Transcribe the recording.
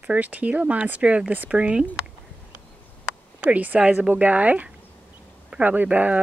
First Gila monster of the spring. Pretty sizable guy. Probably about